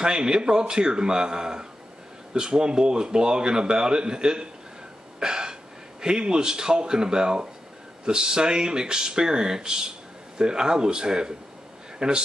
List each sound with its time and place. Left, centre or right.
0.0 s speech: right